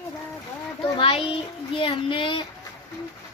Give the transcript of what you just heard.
तो भाई ये हमने।